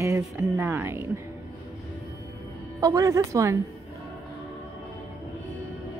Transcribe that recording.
Is 9. Oh, what is this one?